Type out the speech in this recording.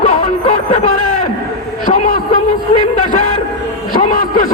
গ্রহণ করতে পারে। সমস্ত মুসলিম দেশের সমস্ত।